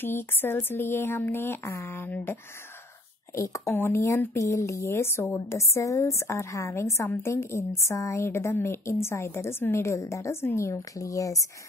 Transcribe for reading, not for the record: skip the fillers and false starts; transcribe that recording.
Cheek cells लिए हमने and एक onion peel लिए. So the cells are having something inside, that is middle, that is nucleus.